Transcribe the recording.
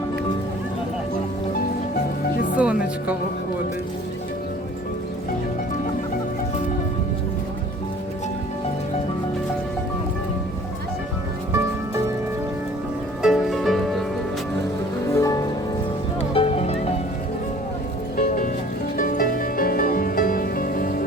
І сонечко виходить.